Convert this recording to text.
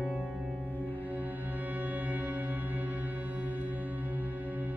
(no speech)